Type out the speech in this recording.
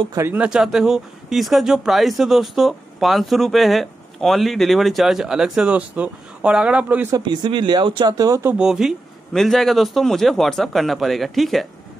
खरीदना चाहते हो, इसका जो प्राइस है दोस्तों 500 रुपये है only, delivery charge अलग से दोस्तों। और अगर आप लोग इसका पीसीबी लेआउट चाहते हो तो वो भी मिल जाएगा दोस्तों, मुझे व्हाट्सअप करना पड़ेगा, ठीक है।